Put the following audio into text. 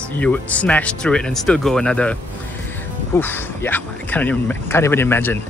You would smash through it and still go another, oof, yeah, I can't even imagine.